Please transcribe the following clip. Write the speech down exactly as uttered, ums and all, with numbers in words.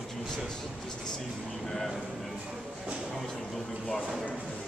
Did you assess just the season you had and, and how much of a building block?